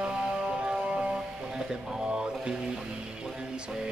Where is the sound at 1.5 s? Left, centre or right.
Centre.